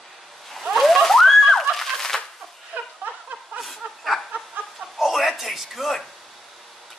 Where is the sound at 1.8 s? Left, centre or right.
Centre.